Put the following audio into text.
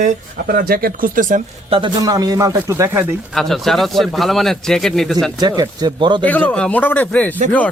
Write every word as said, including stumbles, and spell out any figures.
আপনারা জ্যাকেট খুঁজতেছেন, তাদের জন্য আমি এই মালটা একটু দেখাই দিই। আচ্ছা, যারা হচ্ছে ভালো মানের জ্যাকেট নিতে চান, জ্যাকেট যে বড় এগুলো আহ, মোটামুটি ফ্রেশ।